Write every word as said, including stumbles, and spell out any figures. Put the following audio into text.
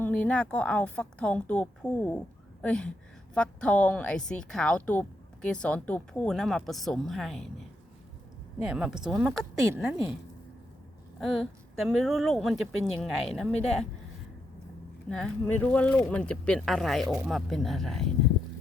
นีน่าก็เอาฟักทองตัวผู้ เอ้ย ฟักทองไอ้สีขาวตัวเกสรตัวผู้นะมาผสมให้เนี่ย เนี่ยมาผสมมันก็ติดนะนี่ เออ แต่ไม่รู้ลูกมันจะเป็นยังไงนะไม่ได้ นะ ไม่รู้ว่าลูกมันจะเป็นอะไรออกมาเป็นอะไรนะ